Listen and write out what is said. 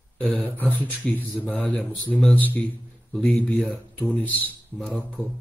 afričkih zemalja, muslimanskih, Libija, Tunis, Maroko.